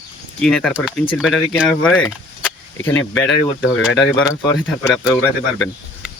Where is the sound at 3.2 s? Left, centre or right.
Left.